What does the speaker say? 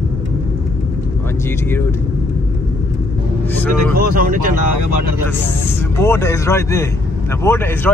On GT Road. So دیکھو، سامنے جھنڈا آ گیا بارڈر دا۔ The border is right there. The border is right.